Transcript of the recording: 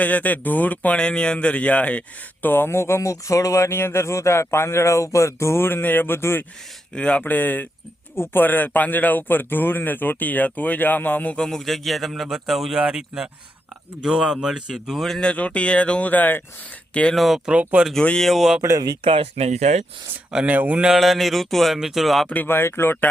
સાથે ધૂળ પણ એની અંદર જાય. તો અમુક અમુક છોડવાની અંદર શું થાય, પાંદડા ઉપર ધૂળ ને એ બધું આપણે ઉપર પાંદડા ઉપર ધૂળ ને ચોંટી જતું હોય છે. આમાં અમુક અમુક જગ્યાએ તમને બતાવું છું, આ રીતના જોવા મળશે. ધૂળને ચોંટી જાય તો શું થાય કે એનો પ્રોપર જોઈએ એવો આપણે વિકાસ નહીં થાય. અને ઉનાળાની ઋતુ હોય મિત્રો, આપણી પાસે એટલો